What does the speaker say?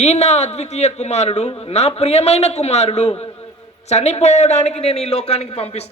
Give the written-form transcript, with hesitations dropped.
ఈ నా అద్వితీయ కుమారుడు, నా ప్రియమైన కుమారుడు చనిపోవడానికి నేను ఈ లోకానికి పంపిస్తున్నాను.